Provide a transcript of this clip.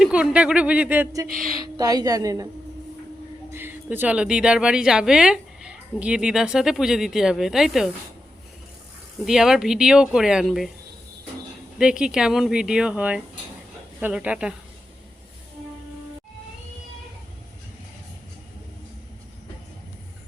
কোনটা করে পুজো দিতে যাচ্ছে তাই জানে না। তো চলো দিদার বাড়ি যাবে, গিয়ে দিদার সাথে পুজো দিতে যাবে, তাই তো? দিয়ে আবার ভিডিও করে আনবে, দেখি কেমন ভিডিও হয়। চলো টাটা।